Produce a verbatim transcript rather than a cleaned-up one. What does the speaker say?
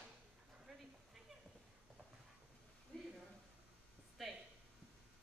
Ready. Leave. Stay.